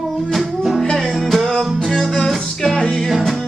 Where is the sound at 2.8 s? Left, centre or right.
Left.